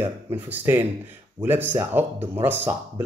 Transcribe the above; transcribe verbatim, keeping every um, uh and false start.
من فستان ولابسة عقد مرصع.